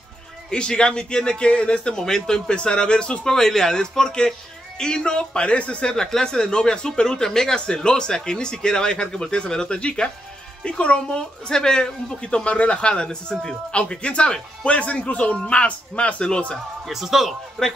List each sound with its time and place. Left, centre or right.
0.5 s speech: centre
16.8 s speech: centre
17.6 s speech: centre